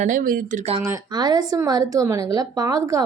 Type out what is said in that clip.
விதித்திருக்காங்க. அரசு மருத்துவமனைகளை பாதுகாப்பு.